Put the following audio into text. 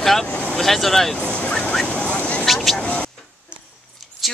Cab has arrived.